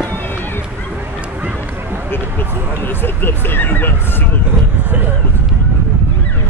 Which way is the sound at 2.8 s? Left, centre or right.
Left.